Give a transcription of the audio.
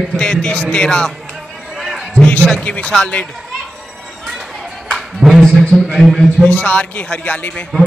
33-13, 20 अंक की विशाल लीड हिसार की हरियाली में।